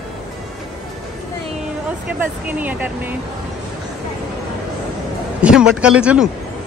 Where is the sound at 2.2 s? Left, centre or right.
Centre.